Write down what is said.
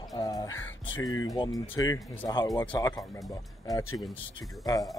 2-1-2. Is that how it works out? I can't remember. 2 wins, 2.